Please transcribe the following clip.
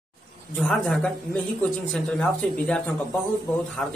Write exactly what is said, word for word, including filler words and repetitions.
जोहार झारखंड में ही coaching centre में आपसे विद्यार्थियों का बहुत बहुत हार्दिक।